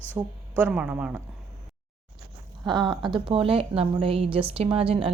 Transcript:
Super മണമാണ്. അതുപോലെ നമ്മുടെ ഈ ജസ്റ്റ് ഇമാജിൻ.